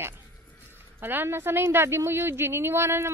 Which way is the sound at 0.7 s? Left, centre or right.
Right.